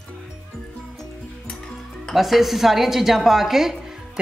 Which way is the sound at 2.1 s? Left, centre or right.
Centre.